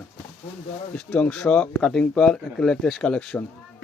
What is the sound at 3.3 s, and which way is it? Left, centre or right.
Speech, left.